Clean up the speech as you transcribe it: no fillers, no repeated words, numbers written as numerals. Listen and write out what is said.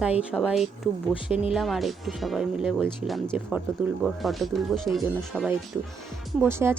তাই সবাই একটু বসে নিলাম আর একটু সবাই মিলে বলছিলাম যে ফটো তুলবো ফটো তুলবো, সেই জন্য সবাই একটু বসে আছে।